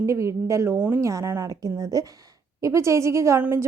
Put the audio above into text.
എന്റെ വീടിന്റെ ലോണും ഞാനാണ് അടയ്ക്കുന്നത്. ഇപ്പോൾ ചേച്ചിക്ക് ഗവൺമെൻറ്.